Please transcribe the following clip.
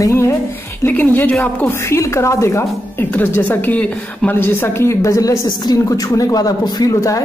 नहीं है, लेकिन ये जो है आपको फील करा देगा एक तरह से, जैसा कि मान लीजिए जैसा कि बेजललेस स्क्रीन को छूने के बाद आपको फील होता है।